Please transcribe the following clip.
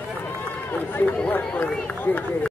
They take the left for J.J.